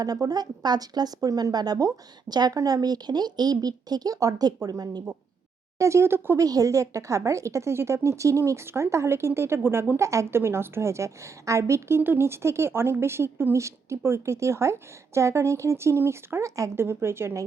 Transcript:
বানাবো না, 5 গ্লাস পরিমাণ বানাবো, যার কারণে আমি এখানে এই বিট থেকে অর্ধেক পরিমাণ নিব। এটা যেহেতু খুবই হেলদি একটা খাবার, এটাতে যদি আপনি চিনি মিক্সড করেন তাহলে কিন্তু এটা গুণাগুণটা একদমই নষ্ট হয়ে যায়। আর বিট কিন্তু নিচ থেকে অনেক বেশি একটু মিষ্টি প্রকৃতির হয়, যার কারণে এখানে চিনি মিক্সড করার একদমই প্রয়োজন নেই।